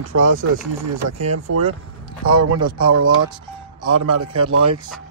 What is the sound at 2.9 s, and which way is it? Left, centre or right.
Speech, right.